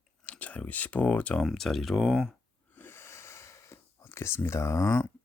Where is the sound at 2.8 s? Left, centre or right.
Left.